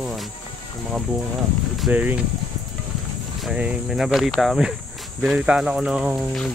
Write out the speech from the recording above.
Ng mga bunga, fruit bearing. Ay, may nabalita kami. Binalitaan ako nung